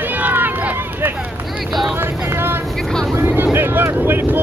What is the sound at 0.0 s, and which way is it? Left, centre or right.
Run, right.